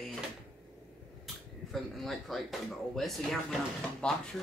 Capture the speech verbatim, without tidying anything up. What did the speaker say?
And from and like like from the Old West. So yeah, I'm gonna unbox her.